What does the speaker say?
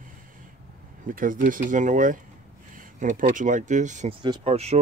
Because this is in the way. I'm gonna approach it like this since this part's short.